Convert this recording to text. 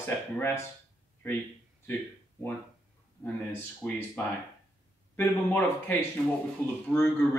Second rest, 3, 2, 1, and then squeeze back. Bit of a modification of what we call the Bruegger